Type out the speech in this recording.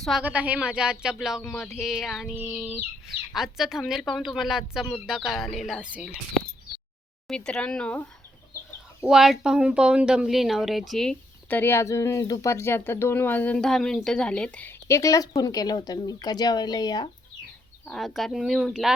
स्वागत आहे माझ्या आजच्या ब्लॉगमध्ये आणि आजचा थंबनेल पाहून तुम्हाला आजचा मुद्दा कळालेला असेल. मित्रांनो, वाट पाहून पाहून दमली नवऱ्याची, तरी अजून दुपारचे आता 2 वाजून 10 मिनटं झालेत. एकलाच फोन केला होता मी का जेवायला या, कारण मी म्हटलं.